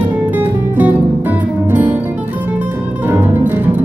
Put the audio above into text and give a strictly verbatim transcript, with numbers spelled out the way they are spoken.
(no speech)